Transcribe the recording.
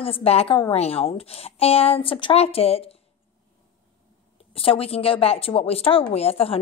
This back around and subtract it so we can go back to what we started with,